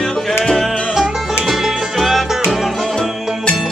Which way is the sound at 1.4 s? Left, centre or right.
Centre.